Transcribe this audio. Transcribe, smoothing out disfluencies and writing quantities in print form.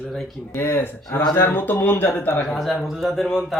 ছেলেরাই কিনে। Yes, আর রাজার মতো মন যাদের তারা কেনে। রাজার মতো যাদের মন।